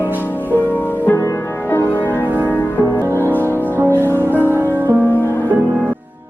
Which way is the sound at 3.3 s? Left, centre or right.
Right.